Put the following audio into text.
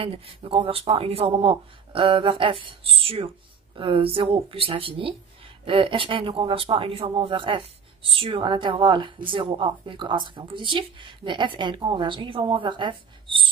Ne converge pas uniformément vers f sur 0 plus l'infini. Fn ne converge pas uniformément vers f sur un intervalle 0a tel que a strictement positif, mais Fn converge uniformément vers f.